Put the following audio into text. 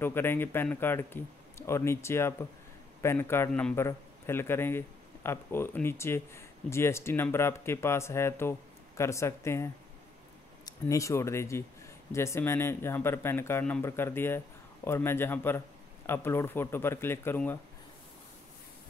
करेंगे pan card की और नीचे आप pan card number fill करेंगे। आप नीचे GST number आपके पास है तो कर सकते हैं, नहीं छोड़ दीजिए। जैसे मैंने यहाँ पर pan card number कर दिया है और मैं जहाँ पर अपलोड फ़ोटो पर क्लिक करूँगा।